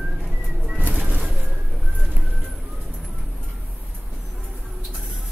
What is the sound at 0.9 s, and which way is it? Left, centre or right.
Bird, right.